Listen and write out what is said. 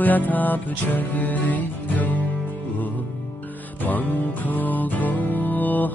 यथा। पंखों को।